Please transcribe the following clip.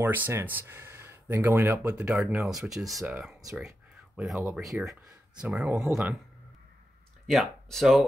More sense than going up with the Dardanelles, which is, sorry, way the hell over here somewhere. Oh, hold on. Yeah, so